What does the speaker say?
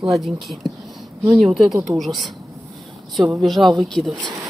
Сладенький. Но не вот этот ужас. Все, побежал выкидывать.